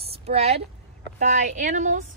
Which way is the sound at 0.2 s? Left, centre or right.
Centre.